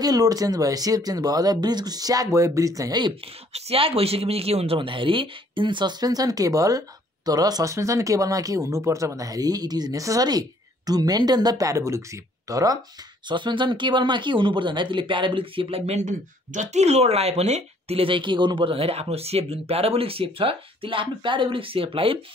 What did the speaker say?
Load change भयो, सेप change भयो, अथवा ब्रिजको स्याक भयो ब्रिज चाहिँ है। स्याक भइसकेपछि के हुन्छ भन्दाखेरि in suspension cable, तर सस्पेन्सन केबलमा के हुनुपर्छ भन्दाखेरि it is necessary to maintain the parabolic shape। तर सस्पेन्सन केबलमा के हुनुपर्छ भन्दाखेरि त्यसले प्याराबोलिक सेपलाई मेन्टेन, जति लोड लाए पनि त्यसले चाहिँ के गर्नुपर्छ भन्दाखेरि आफ्नो सेप जुन प्याराबोलिक सेप छ, त्यसले आफ्नो प्याराबोलिक सेपलाई।